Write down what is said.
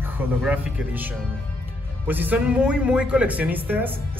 Holographic Edition. Pues si son muy, muy coleccionistas,